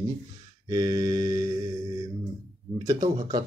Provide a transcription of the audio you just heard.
Me te tau haka.